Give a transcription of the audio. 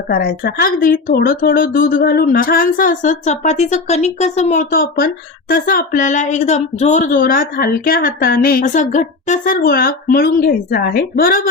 करायचा. अगदी थोडं थोडं दूध घालून ना छानसं असं चपातीचं कणिक कसं मळतो आपण तसं आपल्याला एकदम जोर जोरात हलक्या हाताने असा घट्टसर गोळा मळून घ्यायचा आहे. बरोबर.